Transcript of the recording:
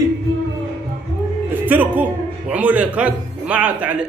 اشتركوا وعملوا لايكات مع تعليق.